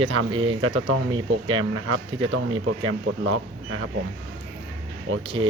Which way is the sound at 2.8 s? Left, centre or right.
Right.